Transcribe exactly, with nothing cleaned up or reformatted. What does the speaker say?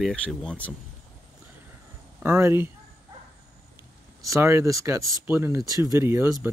He actually wants them. Alrighty. Sorry this got split into two videos, but